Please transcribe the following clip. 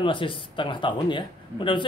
Masih setengah tahun ya. Mudah-mudahan.